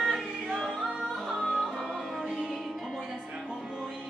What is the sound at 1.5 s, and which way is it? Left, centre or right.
Music, centre.